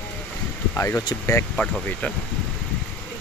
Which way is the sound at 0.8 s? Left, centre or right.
Left.